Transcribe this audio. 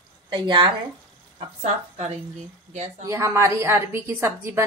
तैयार है। अब सर्व करेंगे गैस। ये हमारी अरबी की सब्जी बन।